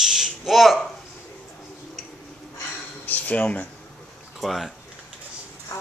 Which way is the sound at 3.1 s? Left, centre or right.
Left.